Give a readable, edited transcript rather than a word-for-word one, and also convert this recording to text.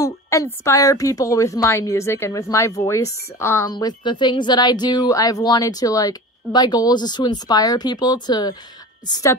Inspire people with my music and with my voice, with the things that I do. I've wanted to, like, my goal is just to inspire people to step